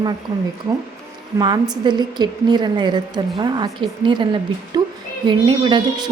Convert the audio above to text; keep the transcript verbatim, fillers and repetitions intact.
ಮಾಡ್ಕೊಬೇಕು. ಮಾಂಸದಲ್ಲಿ ಕೆಟ್ಟ ನೀರೆಲ್ಲ ಇರುತ್ತಲ್ವ, ಆ ಕೆಟ್ಟ ನೀರೆಲ್ಲ ಬಿಟ್ಟು ಎಣ್ಣೆ ಬಿಡೋದಕ್ಕೆ.